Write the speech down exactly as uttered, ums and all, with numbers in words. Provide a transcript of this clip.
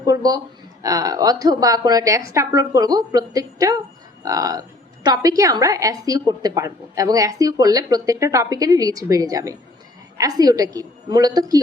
করব অথবা কোনো টেক্সট আপলোড করব, প্রত্যেকটা টপিকে আমরা এসইও করতে পারবো এবং এসইও করলে প্রত্যেকটা টপিকেরই রিচ বেড়ে যাবে। এসইওটা কি মূলত? কি?